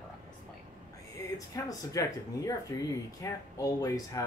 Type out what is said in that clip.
On this point. It's kind of subjective, and year after year, you can't always have.